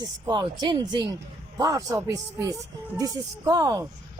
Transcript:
Is called changing parts of speech. This is called.